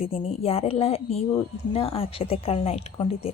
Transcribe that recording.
ಯಾರೆಲ್ಲ ನೀವು ಇನ್ನೂ ಅಕ್ಷತೆ ಕಾಳನ್ನ ಇಟ್ಕೊಂಡಿದ್ದೀರಾ.